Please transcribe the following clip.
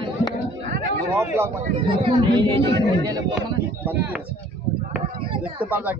সব ব্লক বানিয়ে দিয়েছে। দেখতে পাবে।